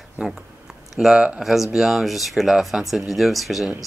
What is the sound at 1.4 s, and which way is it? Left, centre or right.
Speech, centre.